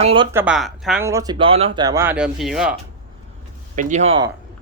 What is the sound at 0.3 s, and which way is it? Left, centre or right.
Speech, centre.